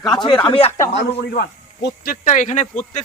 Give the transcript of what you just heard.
গাছের আমি একটা কথা বলবো নির্বাণ, প্রত্যেকটা এখানে প্রত্যেক।